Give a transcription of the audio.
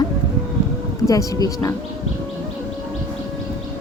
Jai Shrikrishna.